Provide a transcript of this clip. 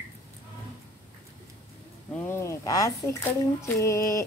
Nih, kasih kelinci.